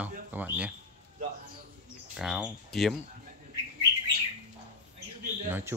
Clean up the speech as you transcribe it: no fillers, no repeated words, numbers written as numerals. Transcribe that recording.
Các bạn nhé. Cáo kiếm. Nói chung.